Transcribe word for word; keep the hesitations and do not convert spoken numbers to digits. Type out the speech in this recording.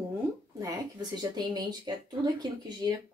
um, né, que você já tem em mente que é tudo aquilo que gira.